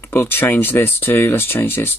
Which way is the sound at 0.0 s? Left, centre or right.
Left.